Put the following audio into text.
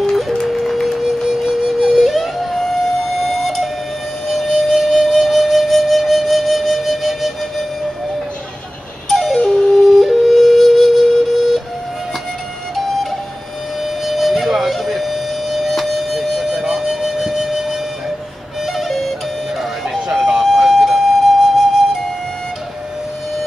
Can you do me a... They shut that off? Okay. They're all right. They shut it off. I was gonna.